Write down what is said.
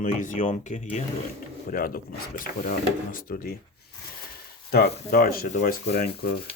Зйомки є. Порядок у нас, безпорядок на столі. Так, далі, давай скоренько.